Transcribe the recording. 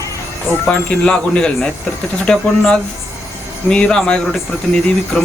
रोपं आणखीन लागून निघाले नाहीत. तर त्याच्यासाठी आपण आज मी रामा ॲग्रोटेक प्रतिनिधी विक्रम.